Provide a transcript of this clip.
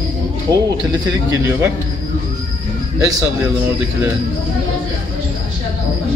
Oo, teleferik geliyor bak. El sallayalım oradakilere.